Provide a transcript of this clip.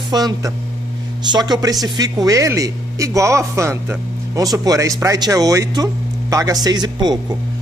Fanta. Só que eu precifico ele igual a Fanta. Vamos supor, a Sprite é 8, paga 6 e pouco.